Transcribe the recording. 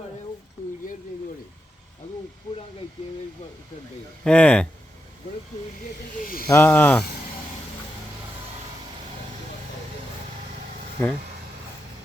പഴയ പീടിക. അത് ഉപ്പിടാൻ കഴിക്കുന്ന ശ്രദ്ധ. ഏ. ഇവിടെ പീടികയൊക്കെ. ആ ആ. ഏ.